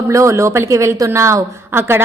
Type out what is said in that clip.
లోపలికి వెళ్తున్నావు. అక్కడ.